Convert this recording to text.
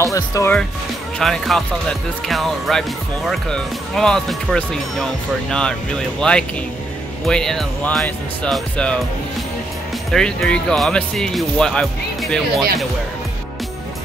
Outlet store, trying to cop some of that discount right before, because my mom's notoriously known for not really liking waiting in lines and stuff. So there you go. I'm gonna see you what I've been wanting to wear.